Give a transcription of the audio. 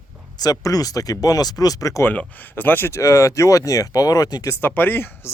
Це плюс такий, бонус плюс, прикольно. Значить, діодні поворотники стопорі.